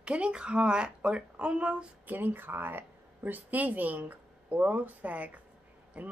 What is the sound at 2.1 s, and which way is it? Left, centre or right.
A woman's voice, right.